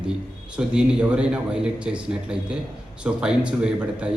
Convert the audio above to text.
So దీన్ని ఎవరైనా violate చేసినట్లయితే సో ఫైన్స్ వేయబడతాయి.